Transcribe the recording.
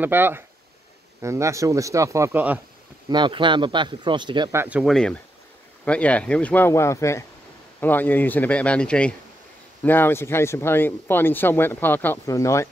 About, and that's all the stuff I've got to now clamber back across to get back to William. But yeah, it was well worth it. I like using a bit of energy. Now it's a case of finding somewhere to park up for the night.